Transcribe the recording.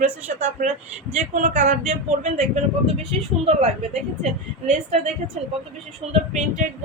ড্রেসের সাথে আপনারা যে কোনো কালার দিয়ে পরবেন, দেখবেন কত বেশি সুন্দর লাগবে। দেখেছেন লেসটা, দেখেছেন কত বেশি সুন্দর প্রিন্টেড।